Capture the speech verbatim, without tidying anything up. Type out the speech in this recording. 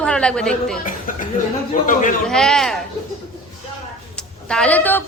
ভালো লাগবে দেখতে। হ্যাঁ, তাহলে তো।